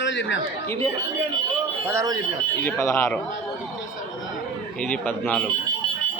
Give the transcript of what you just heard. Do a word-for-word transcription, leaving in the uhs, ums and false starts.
ఇది? పదహారు చెప్పినాం. ఇది పదహారు, ఇది పద్నాలుగు.